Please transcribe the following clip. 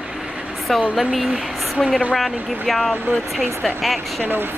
So let me swing it around and give y'all a little taste of action over.